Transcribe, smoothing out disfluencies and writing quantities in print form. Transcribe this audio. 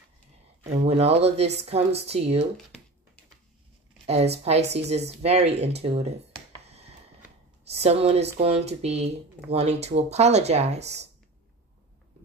And when all of this comes to you, as Pisces is very intuitive, someone is going to be wanting to apologize.